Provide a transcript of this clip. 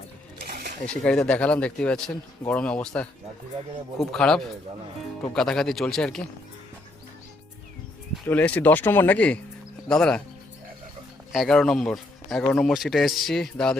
এই শিকারিতে দেখালাম, দেখতেই পাচ্ছেন গরমে অবস্থা খুব খারাপ, খুব কাতাকাতি চলছে আর কি। চলে এসেছি 10 নম্বর নাকি দাদারা? 11 নম্বর, 11 নম্বর সিটে এসেছি দাদা।